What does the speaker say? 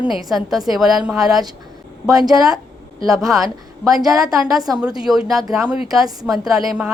संत सेवालाल महाराज बंजारा लभान बंजारा तांडा समृद्धी योजना, ग्रामविकास मंत्रालय.